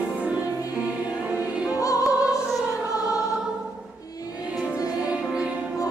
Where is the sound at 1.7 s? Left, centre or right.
Left.